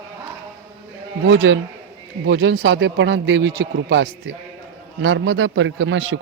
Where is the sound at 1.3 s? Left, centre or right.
Right.